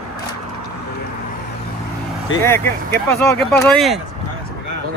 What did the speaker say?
Sí. ¿Qué pasó? ¿Qué pasó ahí?